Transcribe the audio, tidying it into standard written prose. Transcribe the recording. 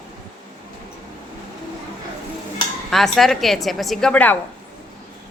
હા, સરકે છે. પછી ગબડાવો.